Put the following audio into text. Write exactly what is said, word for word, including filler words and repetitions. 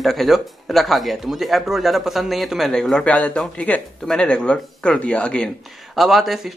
तक है जो रखा गया है। तो मुझे ऐप ड्रॉअर ज़्यादा पसंद नहीं है तो मैं रेगुलर पे आ जाता हूँ, ठीक है। तो मैंने रेगुलर कर दिया अगेन। अब आता है।